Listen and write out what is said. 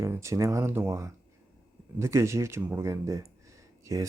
진행하는 동안 느껴지실지 모르겠는데 계속.